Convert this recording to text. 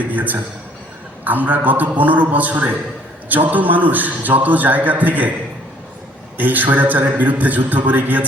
দিয়েছেন। আমরা গত 15 বছরে যত মানুষ যত জায়গা থেকে এই স্বৈরাচারের বিরুদ্ধে যুদ্ধ করে গিয়েছে।